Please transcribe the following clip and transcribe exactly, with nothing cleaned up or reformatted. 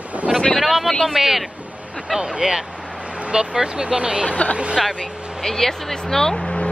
Pero primero vamos a comer. Oh, yeah. But first we're gonna eat. We're starving. And yesterday snow.